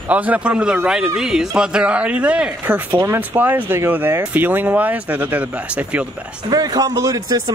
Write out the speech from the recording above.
I was going to put them to the right of these, but they're already there. Performance-wise, they go there. Feeling-wise, they're the best. They feel the best. It's a very convoluted system.